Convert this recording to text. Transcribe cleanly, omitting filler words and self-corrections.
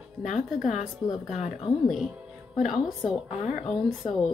Not the gospel of God only, but also our own souls.